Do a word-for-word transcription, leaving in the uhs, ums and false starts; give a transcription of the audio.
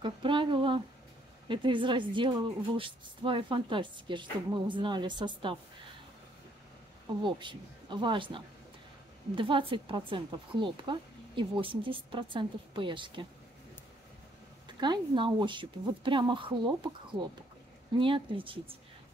Как правило, это из раздела волшебства и фантастики, чтобы мы узнали состав. В общем, важно, двадцать процентов хлопка и восемьдесят процентов пэшки. Ткань на ощупь, вот прямо хлопок-хлопок, не отличить.